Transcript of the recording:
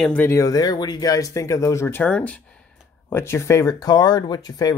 Video there. What do you guys think of those returns? What's your favorite card? What's your favorite